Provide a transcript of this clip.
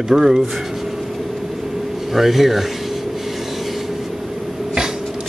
Groove right here.